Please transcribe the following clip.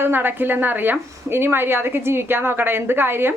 അത് നടക്കില്ലെന്നറിയാം. ഇനി മര്യാദയ്ക്ക് ജീവിക്കാൻ നോക്കട്ടെ. എന്ത് കാര്യം?